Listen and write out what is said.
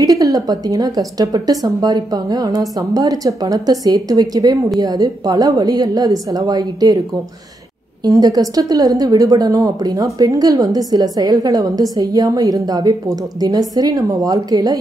வீடுகளில் பார்த்தீங்கன்னா கஷ்டப்பட்டு சம்பாதிப்பாங்க. ஆனால் சம்பாரித்த பணத்தை சேர்த்து வைக்கவே முடியாது. பல வழிகளில் அது செலவாகிட்டே இருக்கும். இந்த கஷ்டத்திலிருந்து விடுபடணும் அப்படின்னா பெண்கள் வந்து சில செயல்களை வந்து செய்யாமல் இருந்தாவே போதும். தினசரி நம்ம வாழ்க்கையில்